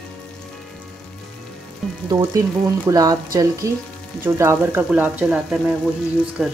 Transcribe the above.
2-3 बूंद गुलाब जल की, जो डाबर का गुलाब जल आता है मैं वही यूज़ कर।